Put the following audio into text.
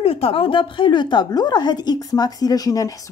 Le tableau, d'après le tableau, راه هاد x max الا جينا نحسبوا.